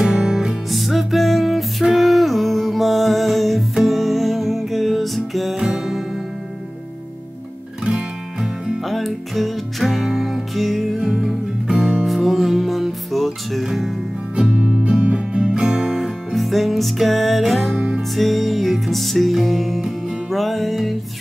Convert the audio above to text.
Slipping through my fingers again. I could drink you for a month or two. When things get empty, you can see right